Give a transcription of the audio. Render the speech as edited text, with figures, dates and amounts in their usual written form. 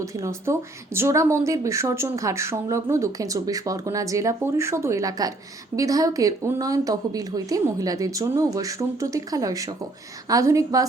অধীনস্থ জোড়া মন্দির বিসর্জন ঘাট সংলগ্ন দক্ষিণ 24 পরগনা জেলা পরিষদ এলাকার বিধায়কের উন্নয়ন তহবিল হইতে মহিলাদের জন্য ওয়াশরুম, প্রতীক্ষালয় সহ আধুনিক বাস।